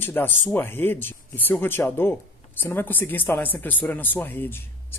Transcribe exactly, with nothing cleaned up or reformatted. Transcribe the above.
Da sua rede, do seu roteador, você não vai conseguir instalar essa impressora na sua rede. Você